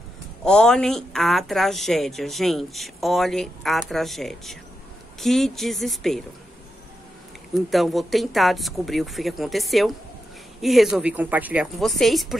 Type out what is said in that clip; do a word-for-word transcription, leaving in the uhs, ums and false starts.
Olhem a tragédia, gente. Olhem a tragédia. Que desespero. Então, vou tentar descobrir o que foi que aconteceu. E resolvi compartilhar com vocês, porque